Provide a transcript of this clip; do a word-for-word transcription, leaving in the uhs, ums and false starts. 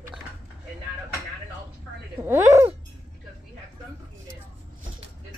And not, a, not an alternative, because we have some students who this.